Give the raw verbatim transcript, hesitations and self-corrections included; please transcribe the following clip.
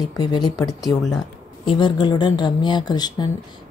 நடிப்பை வெளிப்படுத்தியுள்ளார். இவர்களுடன் ரம்யா கிருஷ்ணன்.